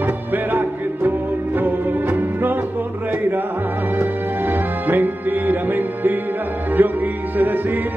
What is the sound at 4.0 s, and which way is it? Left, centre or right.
Music, right.